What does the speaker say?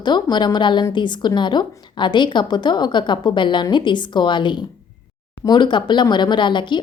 మురమురాలను తీసుకున్నారో అదే కప్పుతో ఒక కప్పు బెల్లాన్ని తీసుకోవాలి. 3 కప్పుల మురమురాలకి